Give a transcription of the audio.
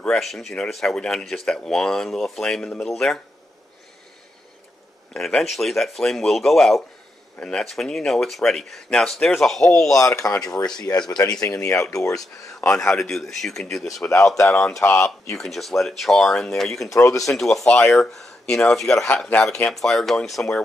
Progressions. You notice how we're down to just that one little flame in the middle there? And eventually that flame will go out, and that's when you know it's ready. Now, there's a whole lot of controversy, as with anything in the outdoors, on how to do this. You can do this without that on top. You can just let it char in there. You can throw this into a fire. You know, if you got to have a campfire going somewhere.